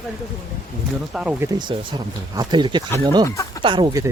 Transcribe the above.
오면은 따라오게 돼 있어요, 사람들. 앞에 이렇게 가면은 따라오게 돼.